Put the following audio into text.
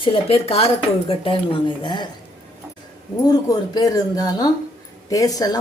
சில பேர் கார கொழுக்கட்டைன்னுவாங்க இதை. ஊருக்கு ஒரு பேர் இருந்தாலும் டேஸ்டெல்லாம்.